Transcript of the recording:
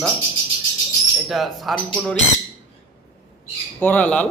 না, এটা সানকোনরি করা লাল।